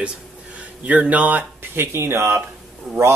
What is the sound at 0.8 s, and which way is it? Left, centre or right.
Speech, right.